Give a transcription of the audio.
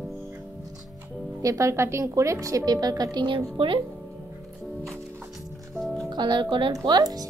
Paper cutting করে সে paper কাটিংয়ের উপরে কালার করার পর।